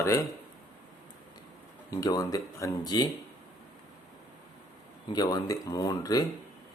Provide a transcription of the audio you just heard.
இங்கே வந்து 5, இங்கே வந்து 3.